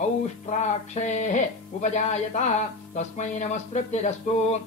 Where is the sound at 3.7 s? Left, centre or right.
Left.